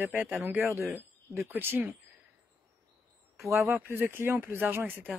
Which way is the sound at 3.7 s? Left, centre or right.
Right.